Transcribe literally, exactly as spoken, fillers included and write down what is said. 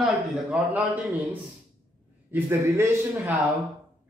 The cardinality means if the relation have